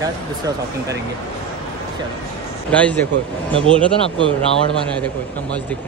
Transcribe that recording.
दूसरा शॉपिंग करेंगे। चलो गाइस देखो, मैं बोल रहा था ना आपको रावण बना है, देखो इतना मस्त दिख रहा है।